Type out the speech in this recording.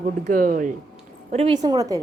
Good girl. ഒരു പീസും കൂടെ തരും.